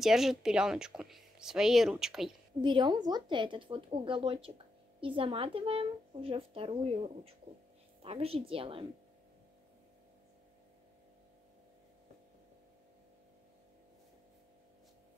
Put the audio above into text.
Держит пеленочку своей ручкой. Берем вот этот вот уголочек и заматываем уже вторую ручку. Также делаем.